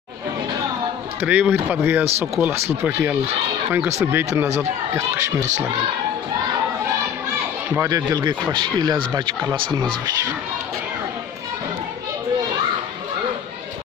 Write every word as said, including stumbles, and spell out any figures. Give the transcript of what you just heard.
ترٛیٚیہِ وٕہٕرۍ پَتہٕ گٔے آز سکوٗل اَصٕل پٲٹھۍ یَلہٕ۔ وۄنۍ گٔژھ نہٕ بیٚیہِ تہِ نظر یَتھ کشمیٖرَس لَگٕنۍ۔ واریاہ دِل گٔے خۄش ییٚلہِ آز بَچہِ کلاسَن منٛز وٕچھ۔